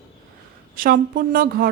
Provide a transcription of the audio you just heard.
সম্পূর্ণ।